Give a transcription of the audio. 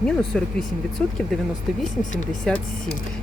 Мінус 48%, 98,77.